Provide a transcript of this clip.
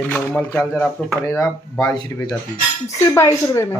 Normal charger आपको पड़ेगा 22 रुपये का पीस। सिर्फ 22 रुपये में।